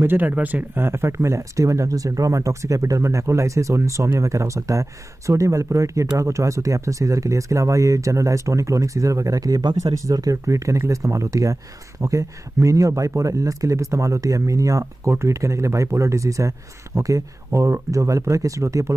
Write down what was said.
Major adverse effect में Steven Johnson syndrome and toxic epidermal necrolysis और insomnia वगैरह हो सकता है। सोडियम वेल्प्रोएट की ड्रग और चॉइस होती है एब्सेंस सीजर के लिए। इसके अलावा ये generalise tonic clonic scissor वगैरह के लिए, बाकी सारी सीजर के ट्रीट करने के लिए इस्तेमाल होती है। ओके, मीनिया और बाइपोलर इलनेस के लिए भी इस्तेमाल होती है। मीनिया को ट्रीट करने के लिए बाइपोलर डिजीज है। ओके, और जो वेल्प्रोइक एसिड होती है।